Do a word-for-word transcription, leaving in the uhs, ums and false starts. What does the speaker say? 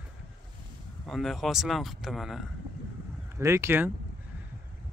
Unday hosil ham qilibdi mana. Lekin.